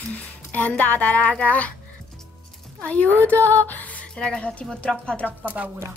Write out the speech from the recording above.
È andata, raga. Aiuto! Raga, ho tipo troppa troppa paura.